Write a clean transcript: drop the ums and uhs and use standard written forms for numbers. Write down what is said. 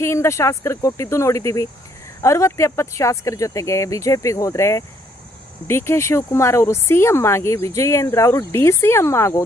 ಶಾಸಕರು ಕೊಟ್ಟಿದ್ದು ನೋಡಿದ್ದೀವಿ. 60-70 ಶಾಸಕರ ಜೊತೆಗೆ ಬಿಜೆಪಿಗೆ ಹೋದರೆ DK Shivakumar ಅವರು CM ಆಗಿ ವಿಜಯೇಂದ್ರ ಅವರು DCM ಆಗೋದು.